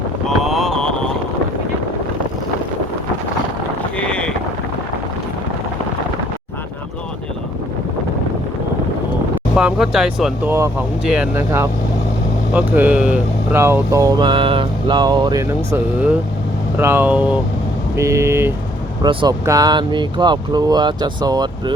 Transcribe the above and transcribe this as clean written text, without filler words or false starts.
อ๋ออ๋ออ๋อ โอเค ธาตุน้ำร้อนเนี่ยเหรอ โอ้ความเข้าใจส่วนตัวของเจนนะครับ ก็คือเราโตมาเราเรียนหนังสือ เรา มีประสบการณ์มีครอบครัวจะโสดหรือ